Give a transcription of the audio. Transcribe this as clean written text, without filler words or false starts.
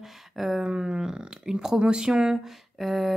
une promotion.